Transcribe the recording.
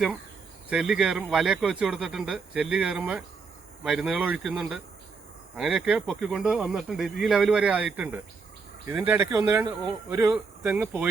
ചെല്ലി കയറും, വലയൊക്കെ വെച്ച് കൊടുത്തിട്ടുണ്ട്. ചെല്ലി കയറുമ്പോൾ മരുന്നുകൾ ഒഴിക്കുന്നുണ്ട്. അങ്ങനെയൊക്കെ പൊക്കിക്കൊണ്ട് വന്നിട്ടുണ്ട്. ഈ ലെവൽ വരെ ആയിട്ടുണ്ട്. ഇതിന്റെ ഇടയ്ക്ക് ഒന്ന് രണ്ട് ഒരു തെങ്ങ് പോയി.